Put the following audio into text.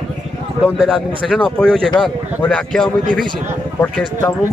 Donde la administración no ha podido llegar o le ha quedado muy difícil, porque estamos